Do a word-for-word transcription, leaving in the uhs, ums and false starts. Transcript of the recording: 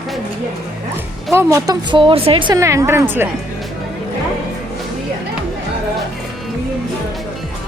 ఓ, మొత్తం four sides ఉన్న ఎంట్రన్స్లు.